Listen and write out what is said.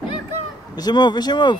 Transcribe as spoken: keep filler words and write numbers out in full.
Easy move, easy move.